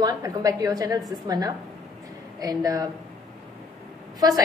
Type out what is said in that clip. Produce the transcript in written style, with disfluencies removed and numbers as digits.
Welcome back to your channel. This is Manna, and first